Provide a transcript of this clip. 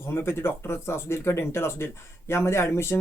Homeopathy डॉक्टरचा असू देल किंवा डेंटल असू देल, यामध्ये ॲडमिशन.